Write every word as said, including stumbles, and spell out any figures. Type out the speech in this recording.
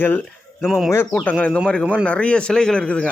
இந்த மாதிரி முயற்கூட்டங்கள், இந்த மாதிரி இருக்கிற மாதிரி நிறைய சிலைகள் இருக்குதுங்க.